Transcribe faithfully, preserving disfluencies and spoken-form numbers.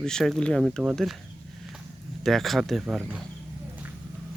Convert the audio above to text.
বিষয়গুলি আমি তোমাদের দেখাতে পারবো।